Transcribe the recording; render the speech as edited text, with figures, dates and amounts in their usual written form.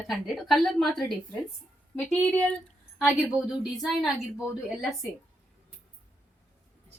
100. Colour ಮಾತ್ರ difference. Material ಆಗಿರ್ಬೋದು, design ಆಗಿರ್ಬೋದು, ಎಲ್ಲ ಸೇಮ್.